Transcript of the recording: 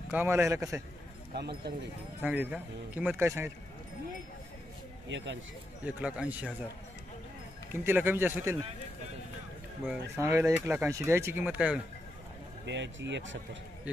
कामाला ह्याला कसं आहे? कामाला चांगले. चांगली आहेत का? किंमत काय सांगितली? 180. 1,80,000. किमतीला कमी जास्त होतील ना? बरं, सांगायला 1,80,000, द्यायची किंमत काय होईल? द्यायची 170.